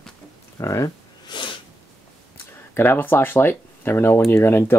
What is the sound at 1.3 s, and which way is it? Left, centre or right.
Snort, left.